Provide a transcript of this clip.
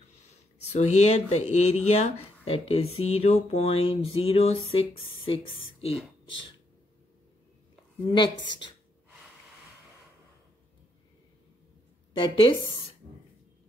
So here the area, that is 0.0668. Next, that is